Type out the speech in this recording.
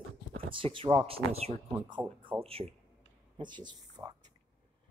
Put six rocks in a circle and call it culture. That's just fucked.